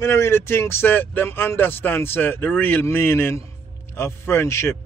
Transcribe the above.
Mi nuh really think seh dem understand seh the real meaning of friendship.